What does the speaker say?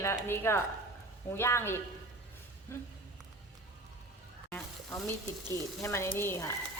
แล้วอันนี้ก็หมูย่างอีก เอามีดกรีดๆให้มันไอ้นี่ค่ะ